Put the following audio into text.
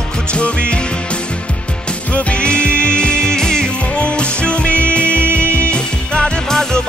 ছবি কবি মৌসুমি কার ভালো।